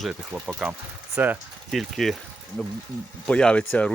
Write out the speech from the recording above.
Жити хлопакам. Це тільки появиться.